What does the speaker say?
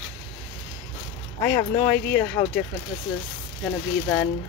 I have no idea how different this is going to be than